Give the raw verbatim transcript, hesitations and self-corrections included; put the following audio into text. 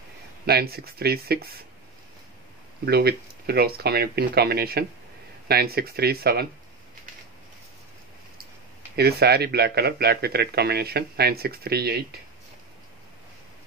Nine six three six, blue with rose combina pink combination. Nine six three seven. இது saree black colour, black with red combination. Nine six three eight.